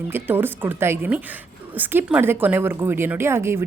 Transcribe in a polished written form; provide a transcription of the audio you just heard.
ನಿಮಗೆ ತೋರಿಸ್ಕೊಡ್ತಾ ಇದ್ದೀನಿ. ಸ್ಕಿಪ್ ಮಾಡದೆ ಕೊನೆವರೆಗೂ ವಿಡಿಯೋ ನೋಡಿ. ಹಾಗೆ ಈ.